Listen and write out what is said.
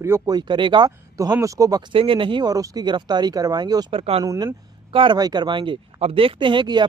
प्रयोग कोई करेगा तो हम उसको बख्शेंगे नहीं और उसकी गिरफ्तारी करवाएंगे, उस पर कानूनन कार्रवाई करवाएंगे। अब देखते हैं कि यह।